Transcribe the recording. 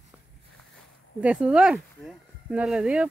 De sudor. Sí. No le digo.